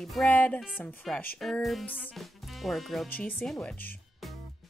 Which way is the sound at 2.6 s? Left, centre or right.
Centre.